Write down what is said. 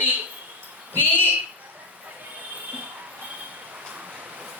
B.